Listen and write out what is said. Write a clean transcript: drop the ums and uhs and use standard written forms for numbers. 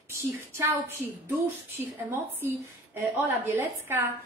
Psich ciał, psich dusz, psich emocji. Ola Bielecka.